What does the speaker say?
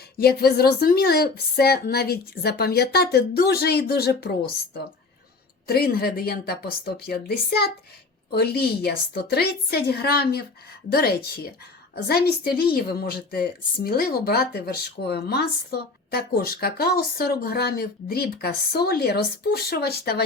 Як ви зрозуміли, все навіть запам'ятати дуже і дуже просто. Три інгредієнта по 150, олія 130 грамів. До речі, замість олії ви можете сміливо брати вершкове масло, також какао 40 грамів, дрібка солі, розпушувач та